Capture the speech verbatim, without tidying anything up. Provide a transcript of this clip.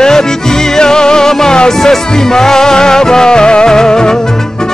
Villa más estimaba.